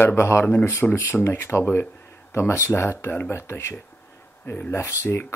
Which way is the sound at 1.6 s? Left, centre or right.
Left.